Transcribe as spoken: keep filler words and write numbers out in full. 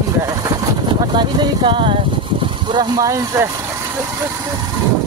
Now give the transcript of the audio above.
है, पता ही नहीं कहाँ है, पूरा माइंस है।